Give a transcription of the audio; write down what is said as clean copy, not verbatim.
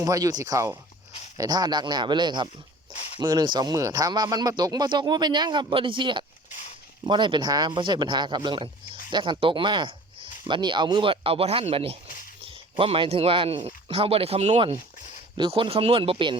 พายุสิเข้า ให้ทาดักหน้าไว้เลยครับ มื้อหนึ่งสองมื้อถามว่ามันบ่ตกบ่ตกบ่เป็นหยังครับบ่ได้ซีเรียส บ่ได้ปัญหาบ่ใช่ปัญหาครับเรื่องนั้น แต่คันตกมา บัดนี้เอามือบ่เอาบ่ทันบัดนี้ ความหมายถึงว่าเฮาบ่ได้คำนวณ หรือคนคำนวณบ่เป็น